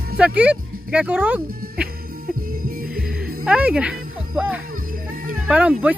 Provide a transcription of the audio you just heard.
Sakit! Kakurog! Ay, parang boys.